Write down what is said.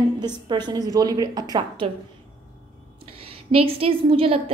This person is really very attractive. Next is, मुझे लगता